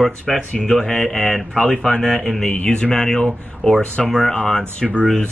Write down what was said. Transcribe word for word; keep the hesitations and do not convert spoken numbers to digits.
Torque specs, you can go ahead and probably find that in the user manual or somewhere on Subaru's.